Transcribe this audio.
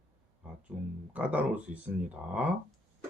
좀 까다로울 수 있습니다.